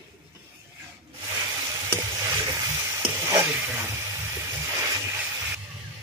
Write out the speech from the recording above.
(no speech)